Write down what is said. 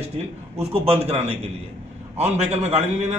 Steel, उसको बंद कराने के लिए। ऑन व्हीकल में गाड़ी नहीं लेना।